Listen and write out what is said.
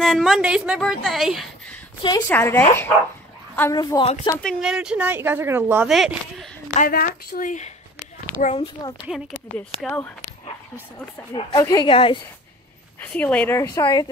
Then Monday's my birthday. Today's Saturday. I'm gonna vlog something later tonight. You guys are gonna love it. I've actually grown to love Panic at the Disco. I'm so excited. Okay, guys. See you later. Sorry if